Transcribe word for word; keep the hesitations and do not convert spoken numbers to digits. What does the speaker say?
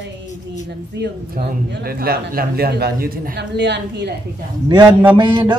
Thì làm riêng. Không, làm làm liền vào như thế này. Làm liền thì lại phải cả liền nó mới đỡ.